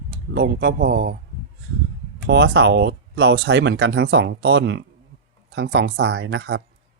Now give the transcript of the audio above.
ลงก็พอ เพราะว่าเสาเราใช้เหมือนกันทั้งสองต้น ทั้งสองสายนะครับ